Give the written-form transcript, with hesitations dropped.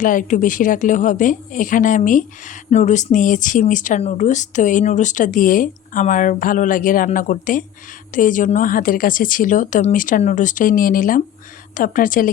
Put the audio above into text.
আর একটু বেশি রাখলেও হবে। এখানে আমি নুডলস নিয়েছি, মিস্টার নুডলস। তো এই নুডলসটা দিয়ে আমার ভালো লাগে রান্না করতে, তো এই জন্য হাতের কাছে ছিল, তো মিস্টার নুডলসটাই নিয়ে নিলাম। তো আপনার চাইলে।